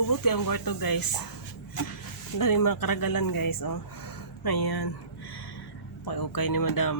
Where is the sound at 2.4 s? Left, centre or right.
Left.